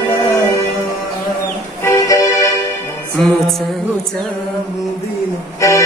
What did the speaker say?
Mucha mucha.